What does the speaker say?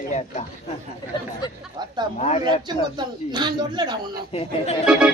பார்த்தா 3 லட்சம் கொடுத்தான். நான் சொல்லடா ஒண்ணும்.